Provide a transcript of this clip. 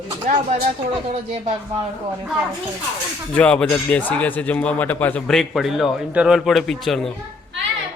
જાઓ બધા થોડો થોડો જે ભાગમાં આવે કોરે કોરે. જો આ બધા બેસી ગયા છે જમવા માટે. પાછો બ્રેક પડી લો, ઇન્ટરવલ પડે પિક્ચરનો.